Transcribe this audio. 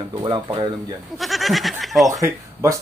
To. Walang pakialam dyan. Okay. Basta.